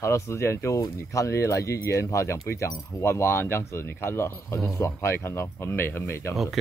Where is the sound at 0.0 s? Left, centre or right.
Left.